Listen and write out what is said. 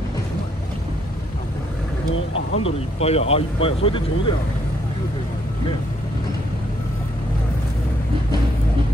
もう、あ、ハンドルいっぱいや。あ、いっぱいや。それでちょうどや。ね。